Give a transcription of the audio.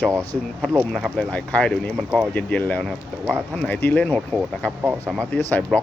จอซึ่งพัดลมนะครับหลาย ๆ ค่ายเดี๋ยวนี้มันก็เย็น ๆ แล้วนะครับ แต่ว่าท่านไหนที่เล่นโหด ๆ นะครับ ก็สามารถที่จะใส่บล็อก